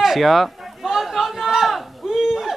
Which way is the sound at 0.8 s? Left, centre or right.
Right.